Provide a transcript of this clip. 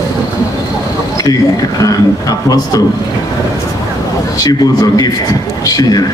King and Apostle Chibuzo Gift Chinyere.